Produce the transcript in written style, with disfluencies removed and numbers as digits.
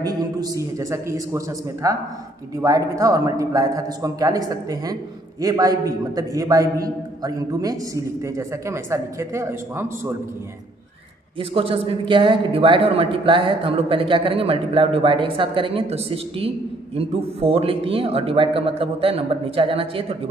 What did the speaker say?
B into C है, जैसा कि इस क्वेश्चन में था कि डिवाइड भी था और मल्टीप्लाई था, तो इसको हम क्या लिख सकते हैं, ए बाई बी, मतलब ए बाई बी और इंटू में सी लिखते हैं, जैसा कि हम ऐसा लिखे थे और इसको हम सोल्व किए हैं। इस क्वेश्चन में भी क्या है कि डिवाइड और मल्टीप्लाई है, तो हम लोग पहले क्या करेंगे, मल्टीप्लाई और डिवाइड एक साथ करेंगे, तो 60 इंटू 4 लिख दिए और डिवाइड का मतलब होता है नंबर नीचे आ जाना चाहिए, तो।